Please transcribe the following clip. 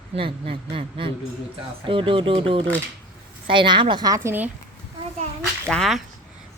นั่นนั่นนั่นนั่น ดูดูดูจะเอาใส่ ดูดูดูดูดูใส่น้ำเหรอคะทีนี้ จ้า